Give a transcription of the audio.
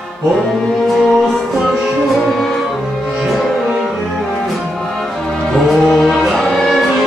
Ostaše želje.